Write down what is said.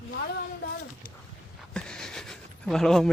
વાળવા.